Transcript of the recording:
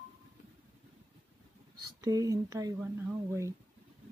Stay in Taiwan. Oh, wait.